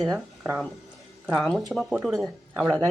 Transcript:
இதுதான் கிராம்பு. கிராம்பும் சும்மா போட்டு விடுங்க, அவ்வளோதான்.